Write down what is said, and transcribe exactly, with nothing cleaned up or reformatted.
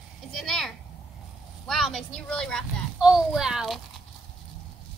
It's in there. Wow, Mason, you really wrapped that. Oh, wow.